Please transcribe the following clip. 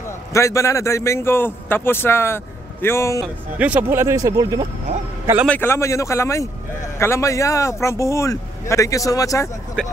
Dried banana, dried mango. Tapos yung sa Bohol, ano yung sa Bohol, di ba? Kalamay, kalamay, you know, kalamay. Kalamay, yeah, from Bohol. Thank you so much, ha.